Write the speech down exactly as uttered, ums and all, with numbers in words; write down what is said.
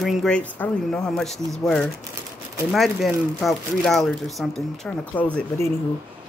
Green grapes. I don't even know how much these were. They might have been about three dollars or something. I'm trying to close it, but anywho.